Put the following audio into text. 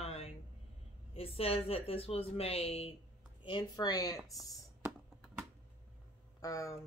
It says that this was made in France.